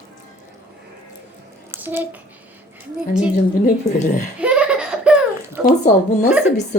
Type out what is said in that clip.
Çık. Anneciğim, bu ne böyle? Masal, bu nasıl bir